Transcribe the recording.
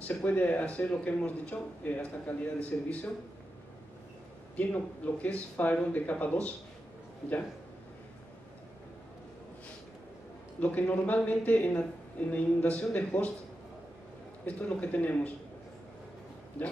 Se puede hacer lo que hemos dicho, hasta calidad de servicio. Tiene lo que es firewall de capa 2, ¿ya? Lo que normalmente en la inundación de host, esto es lo que tenemos, ¿ya?